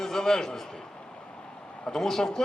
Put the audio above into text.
Незалежності. А тому що в